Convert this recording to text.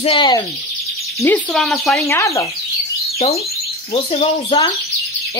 Misturar na farinhada, então você vai usar.